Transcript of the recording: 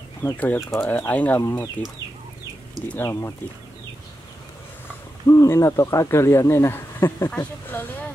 Nó cho có ai ngầm một tí, đi ngầm một tí. Nên là tôi cá cơ liền này nè.